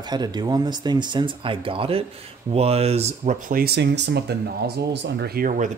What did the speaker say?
I've had to do on this thing since I got it was replacing some of the nozzles under here where the